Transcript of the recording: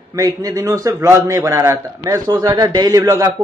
मैं इतने दिनों से व्लॉग नहीं बना रहा था, मैं सोच रहा था डेली व्लॉग आपको।